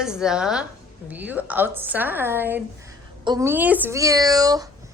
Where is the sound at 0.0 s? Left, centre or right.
Centre.